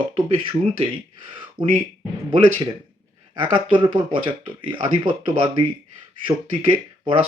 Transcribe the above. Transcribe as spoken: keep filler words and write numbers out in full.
বক্তব্যের শুরুতেই উনি বলেছিলেন, একাত্তরের পর পঁচাত্তর, এই আধিপত্যবাদী শক্তিকে পরাস্ত।